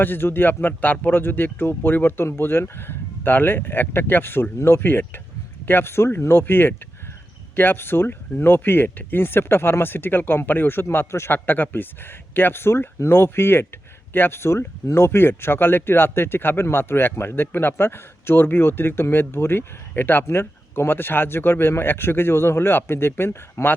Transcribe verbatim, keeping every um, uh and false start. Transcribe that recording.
যদি আপনার তারপরও যদি একটু পরিবর্তন বোঝেন, তাহলে একটা capsule নোফিয়েট, capsule নোফিয়েট, capsule নোফিয়েট, Incepta pharmaceutical কোম্পানির ওষুধ, মাত্র ষাট টাকা পিস। ক্যাপসুল নোফিয়েট, ক্যাপসুল নোফিয়েট, সকালে একটি, রাত্রে একটি খাবেন মাত্র এক মাস। দেখবেন আপনার চর্বি, অতিরিক্ত মেদভুঁড়ি এটা আপনার কমাতে সাহায্য করবে এবং একশো কেজি ওজন হলেও আপনি দেখবেন মাত্র।